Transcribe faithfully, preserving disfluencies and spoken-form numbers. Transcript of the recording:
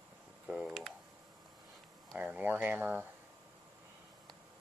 Go Iron Warhammer.